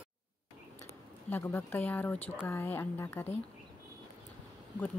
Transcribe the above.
लगभग तैयार हो चुका है अंडा करी। गुड।